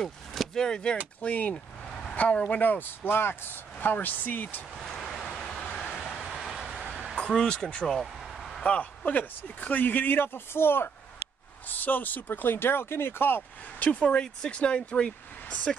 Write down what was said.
Very, very clean. Power windows, locks, power seat, cruise control. Oh, look at this. You can eat off the floor. So super clean. Daryl, give me a call. 248-693-6.